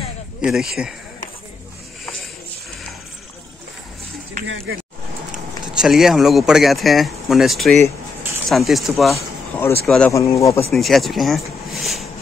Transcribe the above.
ये देखिए। तो चलिए हम लोग ऊपर गए थे मोनेस्ट्री, शांति स्तूपा, और उसके बाद अब हम लोग वापस नीचे आ चुके हैं।